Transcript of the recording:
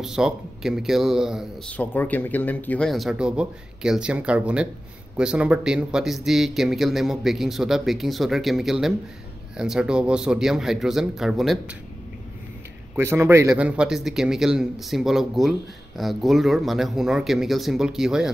Chalk chemical, চকৰ chemical name কি হয়? এনচাৰটো হ'ব calcium carbonate. Question number 10, what is the chemical name of baking soda? Baking চ'ডাৰ chemical name, এনচাৰটো হ'ব sodium hydrogen carbonate. Question number 11, what is the chemical symbol of gold? গ'ল্ডৰ মানে সোণৰ chemical symbol কি হয়?